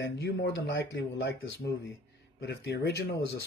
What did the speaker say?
Then you more than likely will like this movie. But if the original is a